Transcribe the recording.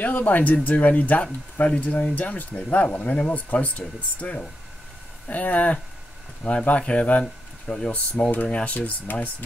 The other mine didn't do any barely did any damage to me, but that one, I mean, it was close to it, but still. Eh. Right, back here then. Got your smouldering ashes. Nice.